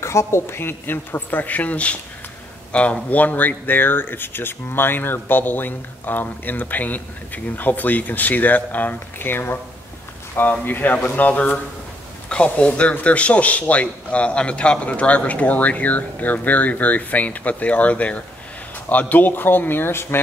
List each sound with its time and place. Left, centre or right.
0.0 s speech: left